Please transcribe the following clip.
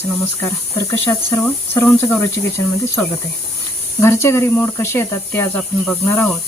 नमस्कार. तर कशात सर्वांचं गौरीच्या किचनमध्ये स्वागत आहे. घरच्या घरी मोड कसे येतात ते आज आपण बघणार आहोत.